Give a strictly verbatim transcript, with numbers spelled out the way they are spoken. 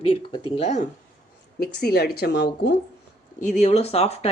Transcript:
எப்படி இருக்குது பார்த்தீங்களா? மிக்சியில் அடித்த மாவுக்கும் இது எவ்வளோ சாஃப்டாக.